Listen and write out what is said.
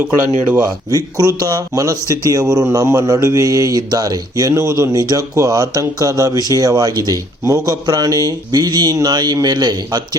ಕಿರುಕುಳ ನೀಡುವ ವಿಕೃತ ಮನಸ್ಥಿತಿಯವರು ನಮ್ಮ ನಡುವೆಯೇ ಇದ್ದಾರೆ ಎನ್ನುವುದು ನಿಜಕ್ಕೂ ಆತಂಕದ ವಿಷಯವಾಗಿದೆ. ಮೂಕಪ್ರಾಣಿ ಬೀದಿ ನಾಯಿ ಮೇಲೆ.